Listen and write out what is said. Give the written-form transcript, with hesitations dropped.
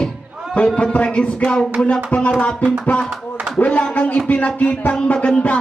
Hoy, patragis ka, huwag mo nang pangarapin pa. Wala kang ipinakitang maganda.